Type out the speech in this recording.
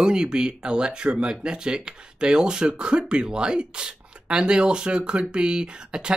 Only be electromagnetic, they also could be light, and they also could be a